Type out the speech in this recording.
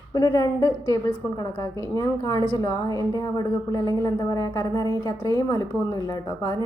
പിന്നെ 2 table spoon കണക്കാക്കി ഞാൻ കാണിച്ചല്ലോ എന്റെ ആ വടുകപ്പുളി അല്ലെങ്കിൽ എന്താ പറയുക കരുനാരങ്ങയ്ക്ക് അത്രയും വലിപ്പമൊന്നുമില്ല കേട്ടോ. അപ്പോൾ.